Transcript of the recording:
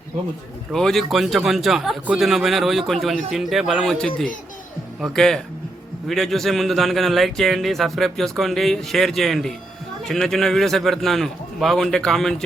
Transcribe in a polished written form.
రోజు కొంచెం కొంచెం, ఎక్కువ తినకపోయినా రోజు కొంచెం కొంచెం తింటే బలం వచ్చిద్ది. ఓకే, వీడియో చూసే ముందు దానికైనా లైక్ చేయండి, సబ్స్క్రైబ్ చేసుకోండి, షేర్ చేయండి. చిన్న చిన్న వీడియోస్ పెడుతున్నాను, బాగుంటే కామెంట్.